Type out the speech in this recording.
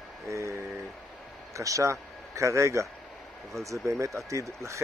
קשה כרגע, אבל זה באמת עתיד לכם.